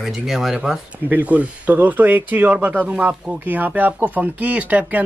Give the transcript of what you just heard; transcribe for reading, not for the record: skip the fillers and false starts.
Packaging है हमारे पास। बिल्कुल। तो दोस्तों एक चीज़ और बता दूं मैं आपको कि यहाँ पे आपको फंकी स्टेप के